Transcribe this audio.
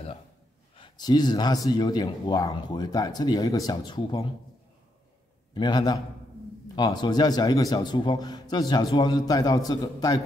的，其实它是有点往回带，这里有一个小出风，有没有看到？啊，左下角一个小出风，这小出风是带到这个带。